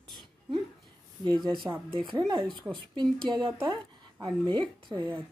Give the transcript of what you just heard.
ये जैसे आप देख रहे हैं ना, इसको स्पिन किया जाता है and make thread.